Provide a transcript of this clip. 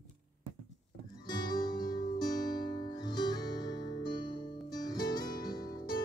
(no speech)